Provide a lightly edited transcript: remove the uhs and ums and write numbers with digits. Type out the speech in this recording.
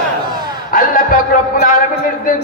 আল্লাহ পাক রব্বুল আলামিন নির্দেশ।